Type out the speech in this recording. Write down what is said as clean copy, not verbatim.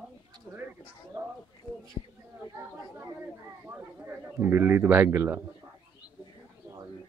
बिल्ली तऽ भागि गेला।